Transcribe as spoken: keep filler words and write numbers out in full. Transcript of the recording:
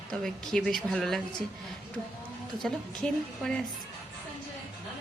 তবে খেয়ে বেশ ভালো লাগছে একটু। তো চলো খেয়ে নিই, পরে আসছি।